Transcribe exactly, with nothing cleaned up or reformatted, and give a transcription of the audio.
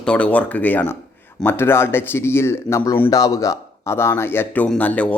ഓർക്കുകയാണ്. മറ്റൊരാളുടെ ചിരിയിൽ നമ്മൾ ഉണ്ടാവുക, അതാണ് ഏറ്റവും നല്ല.